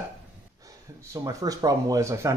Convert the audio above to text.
So my first problem was I found